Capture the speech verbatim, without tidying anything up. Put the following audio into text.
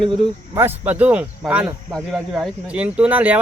બધું? બસ બધું. બાજરી બાજરી બાજરી આવી કે નહીં? ચિંટુના લેવા.